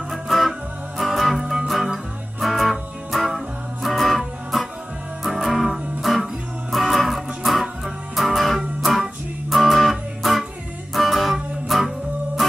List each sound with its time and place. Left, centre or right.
0.1 s music: centre